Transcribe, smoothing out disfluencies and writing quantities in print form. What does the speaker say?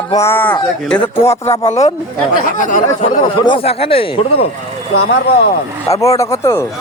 বা এটা কতটা পালন? পয়সা এখানে। আমার বল। আর বড়টা কত?